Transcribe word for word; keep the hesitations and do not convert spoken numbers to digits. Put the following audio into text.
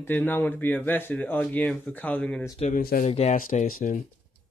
Did not want to be arrested again for causing a disturbance at a gas station.